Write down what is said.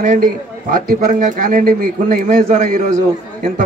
కానివ్వండి, పార్టీ పరంగా కానివ్వండి, మీకున్న ఇమేజ్ ద్వారా ఈరోజు ఇంత.